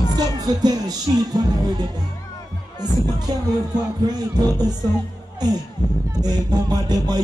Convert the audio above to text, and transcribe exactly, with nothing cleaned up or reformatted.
Something for tell sheep and a rhythm. You see my car park right out there, so. Hey, hey, mama, them a.